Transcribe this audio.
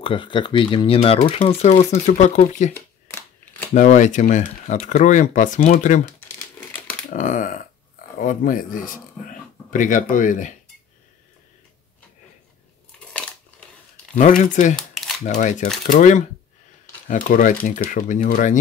Как видим, не нарушена целостность упаковки. Давайте мы откроем, посмотрим. Вот мы здесь приготовили ножницы. Давайте откроем аккуратненько, чтобы не уронить.